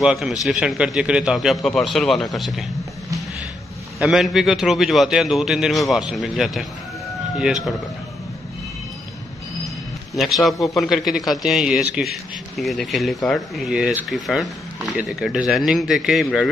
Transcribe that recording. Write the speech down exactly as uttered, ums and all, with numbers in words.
आके हमें slip send कर दिया करें ताकि आपका पार्सल रवाना कर सकें। M N P के थ्रू भिजवाते हैं, दो तीन दिन में पार्सल मिल जाता है। ये इसका दुपट्टा। नेक्स्ट आपको ओपन करके दिखाते हैं। ये इसकी, ये देखें कार्ड, ये इसकी फ्रंट, ये देखें डिज़ाइनिंग देखें, एम्ब्रॉयडरी।